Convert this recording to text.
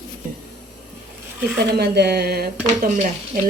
இப்போ நம்ம அந்த போட்டோம்ல.